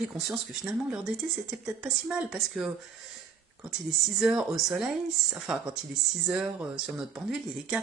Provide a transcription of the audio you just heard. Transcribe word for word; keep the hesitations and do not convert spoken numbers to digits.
Pris conscience que finalement l'heure d'été c'était peut-être pas si mal, parce que quand il est six heures au soleil, enfin quand il est six heures sur notre pendule, il est quatre.